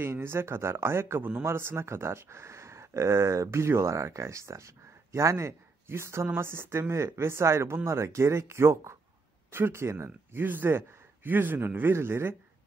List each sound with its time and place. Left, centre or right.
0.0 s a man's voice: right